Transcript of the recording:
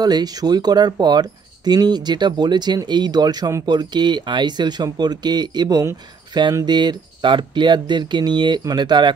দলে সই করার পর তিনি যেটা বলেছেন এই দল সম্পর্কে, আইএসএল সম্পর্কে এবং ফ্যানদের, তার প্লেয়ারদেরকে নিয়ে, মানে তার।